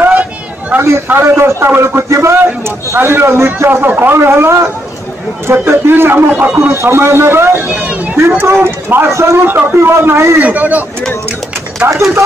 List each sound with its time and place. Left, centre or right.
0.7 s a man's voice: right
3.0 s a man's voice: right
3.8 s speech: right
4.2 s a man's voice: right
6.5 s a man's voice: right
7.5 s a sound: right
8.4 s speech: right
9.1 s a man's voice: right
9.4 s speech: right
9.8 s a man's voice: right
10.4 s speech: right
11.8 s speech: right